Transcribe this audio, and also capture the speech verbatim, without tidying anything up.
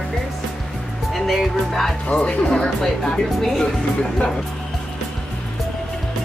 And they were mad because Oh, they could never play it back with me.